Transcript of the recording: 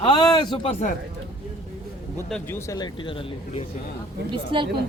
Super sir. ಬುದ್ಧಕ್ಕೆ juice ಎಲ್ಲ ಇಟ್ಟಿದ್ದಾರೆ ಅಲ್ಲಿ ಕುಡಿಯೋಕೆ. ಬಿಸಿಲಲ್ಲಿ.